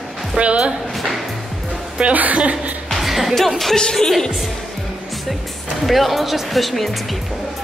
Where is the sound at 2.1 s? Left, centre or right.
Right.